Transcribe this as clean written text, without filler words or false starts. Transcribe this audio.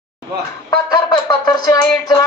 पत्थर पे पत्थर चलाने।